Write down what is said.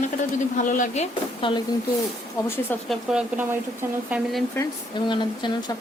কেনাকাটা যদি ভালো লাগে তাহলে কিন্তু অবশ্যই সাবস্ক্রাইব করে রাখবেন আমার YouTube channel family and friends এবং আমাদের চ্যানেল।